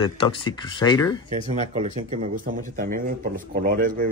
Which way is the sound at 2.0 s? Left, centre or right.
Right.